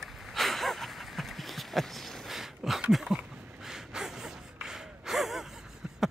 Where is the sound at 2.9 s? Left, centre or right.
Centre.